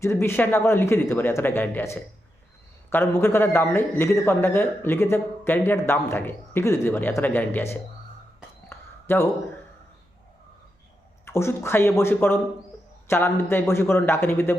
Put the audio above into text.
যদি বিশ্বাস না করে লিখে দিতে পারি, এতটা গ্যারান্টি আছে। কারণ মুখের কথার দাম নেই, লিখিত কথা, লিখিত গ্যারান্টির একটা দাম থাকে, লিখে দিতে পারি, এতটা গ্যারান্টি আছে। যাই হোক, ওষুধ খাইয়ে বশীকরণ, চালান বিদ্যায় বশীকরণ, ডাকানি বিদ্যায়।